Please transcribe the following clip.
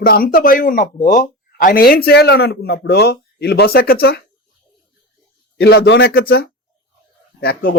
ఇప్పుడు అంత భయం ఉన్నప్పుడు ఆయన ఏం చేయాలని అనుకున్నప్పుడు వీళ్ళు బస్సు ఎక్కచ్చా? ఇలా దోణి ఎక్కచ్చా? ఎక్కకూడదు.